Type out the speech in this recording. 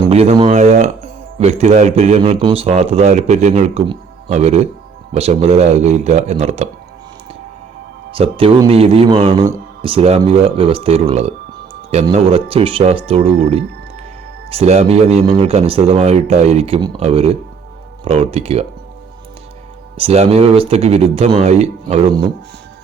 സങ്കുചിതമായ വ്യക്തി താല്പര്യങ്ങൾക്കും സ്വാർത്ഥ താല്പര്യങ്ങൾക്കും അവർ വശംവദരാകുകയില്ല എന്നർത്ഥം. സത്യവും നീതിയുമാണ് ഇസ്ലാമിക വ്യവസ്ഥയിലുള്ളത് എന്ന ഉറച്ച വിശ്വാസത്തോടുകൂടി ഇസ്ലാമിക നിയമങ്ങൾക്കനുസൃതമായിട്ടായിരിക്കും അവർ പ്രവർത്തിക്കുക. ഇസ്ലാമിക വ്യവസ്ഥയ്ക്ക് വിരുദ്ധമായി അവരൊന്നും